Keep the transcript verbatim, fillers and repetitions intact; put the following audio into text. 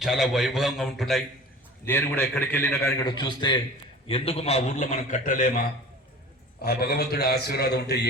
చాలా వైభవంగా ఉంటున్నాయి. నేను కూడా ఎక్కడికి వెళ్ళినా కానీ ఇక్కడ చూస్తే, ఎందుకు మా ఊర్లో మనం కట్టలేమా? ఆ భగవంతుడి ఆశీర్వాదం ఉంటే.